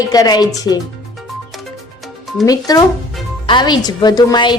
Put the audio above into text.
કરાઈ છે. મિત્રો, આવી જ વધુ માહિતી.